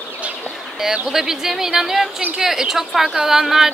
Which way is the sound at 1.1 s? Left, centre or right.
Centre.